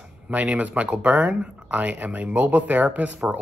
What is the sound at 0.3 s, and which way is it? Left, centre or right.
Speech, right.